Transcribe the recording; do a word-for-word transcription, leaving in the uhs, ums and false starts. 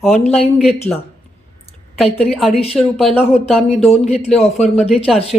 Online घेतला. काहीतरी अडीचशे रुपयाला होता. मी दोन घेतले ऑफरमध्ये चारशे.